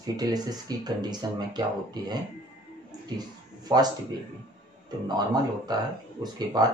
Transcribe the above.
फीटलिसिस की कंडीशन में क्या होती है कि फर्स्ट बेबी तो नॉर्मल होता है, उसके बाद।